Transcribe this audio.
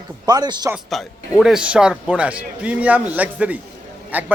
একবারে সস্তায়। ওরে সর্বনাশ, প্রিমিয়াম লাক্সারি। একবার।